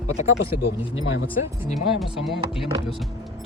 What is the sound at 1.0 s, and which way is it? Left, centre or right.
Speech, left.